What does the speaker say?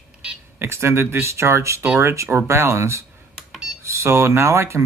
Extended discharge, storage, or balance. So now I can